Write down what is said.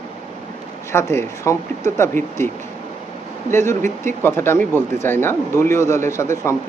সাথে সম্পৃক্ততা ভিত্তিক, লেজুর ভিত্তিক কথাটা আমি বলতে চাই না, দলীয় দলের সাথে।